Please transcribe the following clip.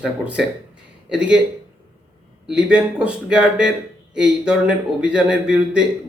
করছে। এদিকে লিবিয়ান কোস্টগার্ডের এই ধরনের অভিযানের বিরুদ্ধে